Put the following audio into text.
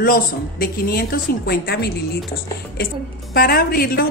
Blossom de 550 mililitros. Para abrirlo